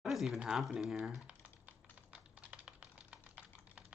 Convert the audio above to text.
What is even happening here?